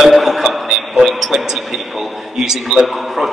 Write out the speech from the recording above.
Local company employing 20 people using local produce.